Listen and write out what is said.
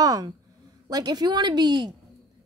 Like, if you want to be